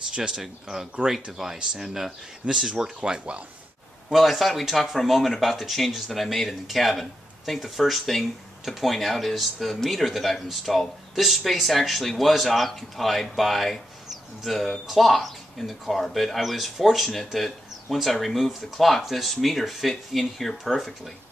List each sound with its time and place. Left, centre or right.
0.1 s speech: centre
4.1 s speech: centre